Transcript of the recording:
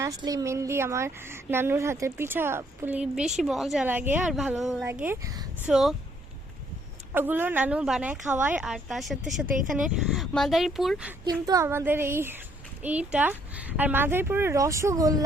আসলে মেনলি আমার নানুর হাতের পিঠা পুলি বেশি মজা লাগে আর ভালো লাগে। সো ওগুলো নানু বানায় খাওয়ায়। আর তার সাথে সাথে এখানে মাদারীপুর কিন্তু আমাদের এইটা, আর মাদারীপুরের রসগোল্লা।